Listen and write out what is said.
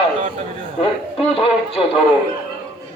একটু ধৈর্য ধরুন।